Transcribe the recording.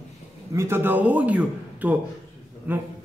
Методологию, то, ну,